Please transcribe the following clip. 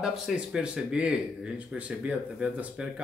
Dá para vocês perceber, a gente perceber através das